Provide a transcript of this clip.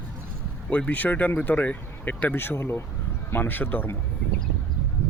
ওই বিষয়টার ভিতরে একটা বিষয় হলো মানুষের ধর্ম।